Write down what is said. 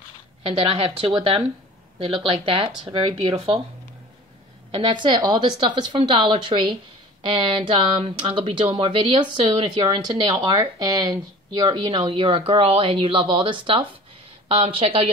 And then I have two of them. They look like that. Very beautiful. And that's it. All this stuff is from Dollar Tree. And I'm going to be doing more videos soon if you're into nail art and you're a girl and you love all this stuff. Check out your